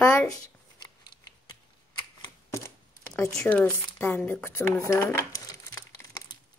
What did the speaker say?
Açıyoruz pembe kutumuzu.